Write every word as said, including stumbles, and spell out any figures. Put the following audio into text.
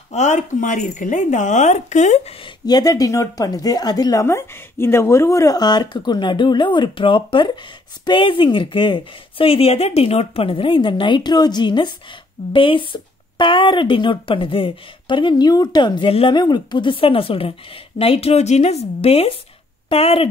Arc மாதிரி இருக்குல்ல, இந்த ஆர்க்கு எதை டினோட் பண்ணுது? அது இல்லாமல் இந்த ஒரு ஒரு ஆர்க்குக்கும் நடுவில் ஒரு ப்ராப்பர் ஸ்பேசிங் இருக்குது. ஸோ இது எதை டினோட் பண்ணுதுன்னா இந்த நைட்ரோஜீனஸ் பேஸ் பேரை டினோட் பண்ணுது. பாருங்க, நியூ டேர்ம்ஸ் எல்லாமே உங்களுக்கு புதுசாக நான் சொல்கிறேன். நைட்ரோஜீனஸ் பேஸ் பேரை.